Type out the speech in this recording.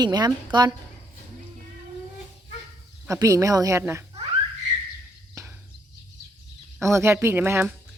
ปิ้งไหมครับก่อน มาปิ้งไหมห้องแคทนะ เอาห้องแคทปิ้งได้ไหมครับ